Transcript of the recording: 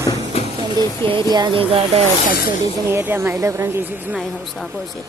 In this area they got a subdivision area, Mylapore. This is my house opposite.